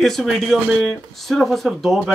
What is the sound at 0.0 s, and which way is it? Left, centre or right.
A man's voice, centre.